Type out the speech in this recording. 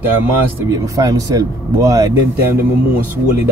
Or masturbate, I find myself, boy, them time them most holy.